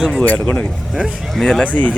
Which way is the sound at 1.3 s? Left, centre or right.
Centre.